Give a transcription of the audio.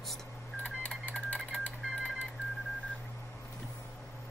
است.